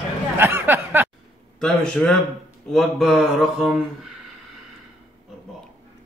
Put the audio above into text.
طيب يا شباب، وجبة رقم 4.